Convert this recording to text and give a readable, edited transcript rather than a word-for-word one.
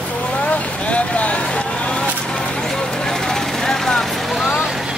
É Brasil. É Brasil.